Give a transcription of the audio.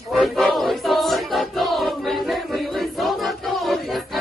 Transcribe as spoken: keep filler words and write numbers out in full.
Ой, то, ой, то, ой, то, то, мене милий золото, я.